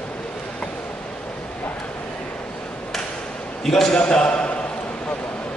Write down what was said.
東方。